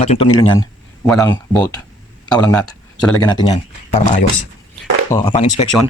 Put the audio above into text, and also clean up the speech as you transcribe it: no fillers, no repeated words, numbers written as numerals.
At yung tornilyo niyan, walang bolt. Ah, walang nut. So lalagyan natin yan para maayos. Oh, upon inspection,